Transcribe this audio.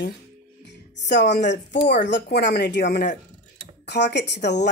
So on the 4, look what I'm going to do. I'm going to cock it to the left.